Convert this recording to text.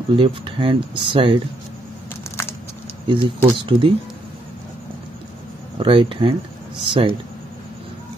Left hand side is equals to the right hand side.